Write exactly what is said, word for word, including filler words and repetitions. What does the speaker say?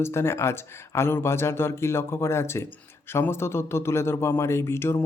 স্থানে আজ আলুর বাজার দর কী লক্ষ্য করা আছে, সমস্ত তথ্য তুলে ধরবো আমার এই ভিডিওর।